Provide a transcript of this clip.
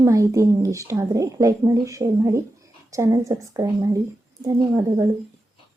ಮಾಹಿತಿ ನಿಮಗೆ ಇಷ್ಟ ಆದರೆ ಲೈಕ್ ಮಾಡಿ, ಶೇರ್ ಮಾಡಿ, ಚಾನಲ್ ಸಬ್ಸ್ಕ್ರೈಬ್ ಮಾಡಿ. ಧನ್ಯವಾದಗಳು.